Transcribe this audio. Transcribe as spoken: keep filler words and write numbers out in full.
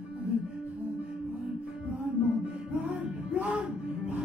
Run, run, boy, run, run, run.